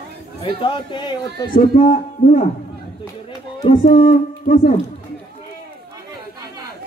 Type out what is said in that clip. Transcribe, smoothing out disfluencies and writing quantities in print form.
Sepak bola. 0-0.